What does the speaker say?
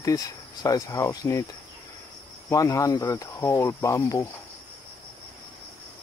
This size house need 100 whole bamboo.